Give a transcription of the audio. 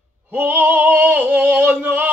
ほな。